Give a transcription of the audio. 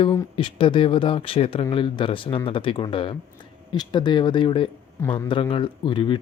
ഇഷ്ടദേവതാ ക്ഷേത്രങ്ങളിൽ ദർശനം നടത്തിക്കൊണ്ട് ഇഷ്ടദേവതയുടെ മന്ത്രങ്ങൾ.